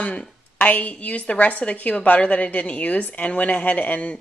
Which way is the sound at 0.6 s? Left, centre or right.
Left.